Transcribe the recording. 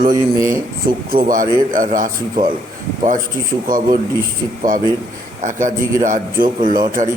16ই মে শুক্রবারের রাশিফল। 5টি সুখবর নিশ্চিত পাবেন। একাধিক রাজ্য লটারি।